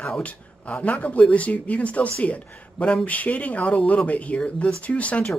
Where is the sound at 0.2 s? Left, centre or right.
Left.